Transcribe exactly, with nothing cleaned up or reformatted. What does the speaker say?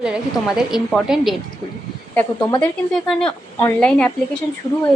বলে রাখি তোমাদের ইম্পর্টেন্ট ডেটসগুলি। দেখো, তোমাদের কিন্তু এখানে অনলাইন অ্যাপ্লিকেশন শুরু হয়ে।